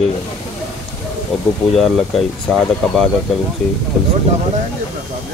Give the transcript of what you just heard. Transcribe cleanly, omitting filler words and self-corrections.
ఒగ్గు పూజారులకై సాధక బాధక గురించి తెలుసుకుంటూ.